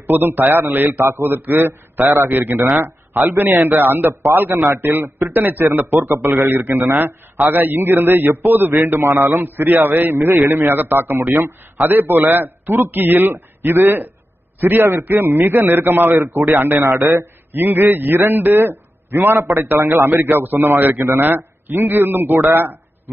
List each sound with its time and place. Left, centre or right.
0.1 s a man's voice: right
16.8 s a man's voice: right
17.5 s a man's voice: right
20.2 s a man's voice: right